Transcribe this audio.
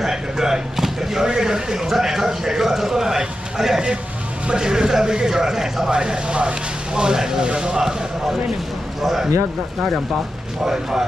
对不对？你要拿两包。